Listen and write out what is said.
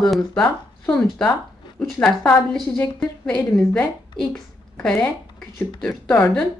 Aldığımızda sonuçta 3'ler sadeleşecektir ve elimizde x kare küçüktür 4'ün.